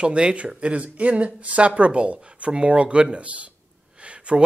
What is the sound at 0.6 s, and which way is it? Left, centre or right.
Speech, right.